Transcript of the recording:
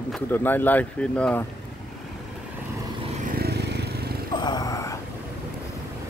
To the nightlife in.